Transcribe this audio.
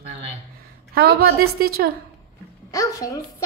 How about this, teacher? Elephant.